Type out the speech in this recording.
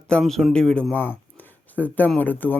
ரத்தம் சுண்டிவிடுமா? சித்த மருத்துவம்.